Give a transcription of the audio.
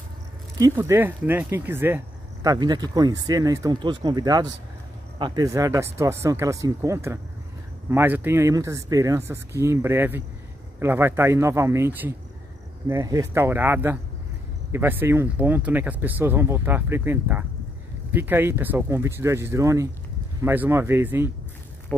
Quem puder, né, quem quiser, tá vindo aqui conhecer, né, estão todos convidados, apesar da situação que ela se encontra, mas eu tenho aí muitas esperanças que em breve ela vai estar aí novamente, né, restaurada e vai ser um ponto, né, que as pessoas vão voltar a frequentar. Fica aí, pessoal, o convite do Ed Drone, mais uma vez, hein?